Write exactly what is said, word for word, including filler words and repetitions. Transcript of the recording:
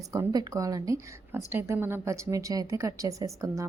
చేసుకొని పెట్టుకోవాలండి. ఫస్ట్ అయితే మనం పచ్చిమిర్చి అయితే కట్ చేసేసుకుందాం.